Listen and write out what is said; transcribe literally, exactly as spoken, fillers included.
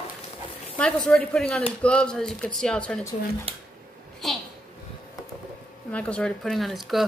Michael's already putting on his gloves. As you can see, I'll turn it to him. Michael's already putting on his gloves.